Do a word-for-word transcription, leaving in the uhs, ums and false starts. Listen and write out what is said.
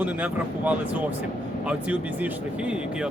Вони не врахували зовсім. А ці об'їзні шляхи, які я